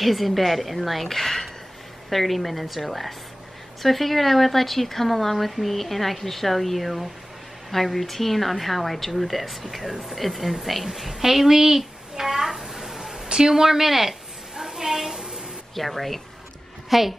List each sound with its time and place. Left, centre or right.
0.0 s a woman's voice: centre
14.5 s a sound: centre
15.7 s speech: centre